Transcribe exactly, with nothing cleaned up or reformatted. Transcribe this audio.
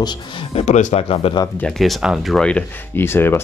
Eh, pero destaca, ¿verdad? Ya que es Android y se ve bastante.